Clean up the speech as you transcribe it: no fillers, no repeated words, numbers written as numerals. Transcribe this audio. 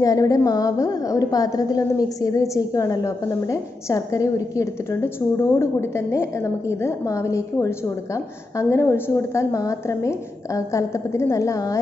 ഞാനിവിടെ മാവ് ഒരു പാത്രത്തിലൊന്ന് മിക്സ് ചെയ്ത് വെച്ചേക്കുവാണല്ലോ. അപ്പം നമ്മുടെ ശർക്കര ഉരുക്കി എടുത്തിട്ടുണ്ട്. ചൂടോടുകൂടി തന്നെ നമുക്കിത് മാവിലേക്ക് ഒഴിച്ചു കൊടുക്കാം. അങ്ങനെ ഒഴിച്ചു കൊടുത്താൽ മാത്രമേ കലത്തപ്പത്തിന് നല്ല